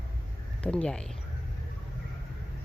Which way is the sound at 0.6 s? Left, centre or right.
Centre.